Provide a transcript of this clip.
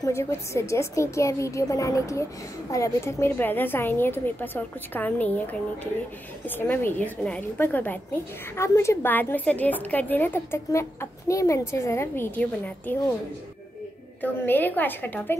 मुझे कुछ सजेस्ट नहीं किया वीडियो बनाने के लिए और अभी तक मेरे ब्रदर्स आए नहीं है, तो मेरे पास और कुछ काम नहीं है करने के लिए, इसलिए मैं वीडियोस बना रही हूँ। पर कोई बात नहीं, आप मुझे बाद में सजेस्ट कर देना, तब तक मैं अपने मन से ज़रा वीडियो बनाती हूँ। तो मेरे को आज का टॉपिक।